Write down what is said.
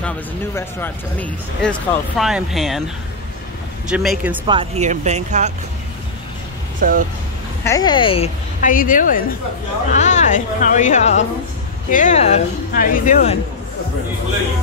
It's a new restaurant to me. It is called Frying Pan, Jamaican spot here in Bangkok. So, hey, how you doing? Hi, how are y'all? Yeah, how you doing?